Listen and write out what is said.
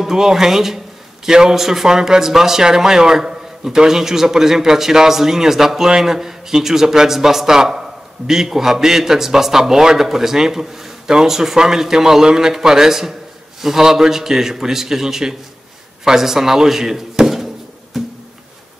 Dual Hand, que é o Surform para desbaste em área maior. Então a gente usa, por exemplo, para tirar as linhas da plana, a gente usa para desbastar bico, rabeta, desbastar borda, por exemplo. Então o Surform ele tem uma lâmina que parece um ralador de queijo, por isso que a gente faz essa analogia.